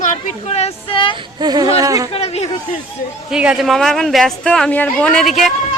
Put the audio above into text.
মারপিট করে এসছে, মারপিট করে বিয়ে করতে এসছে। ঠিক আছে, মামা এখন ব্যস্ত, আমি আর বোন এদিকে।